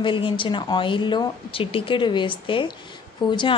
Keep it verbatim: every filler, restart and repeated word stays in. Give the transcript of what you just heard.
వెలిగించిన ఆయిల్లో చిటికెడు వేస్తే పూజ.